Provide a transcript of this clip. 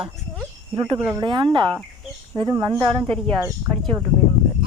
இருட்டுக்குள்ளே விளையாண்டா எதுவும் வந்தாலும் தெரியாது, கடிச்சு விட்டு போயிடும்.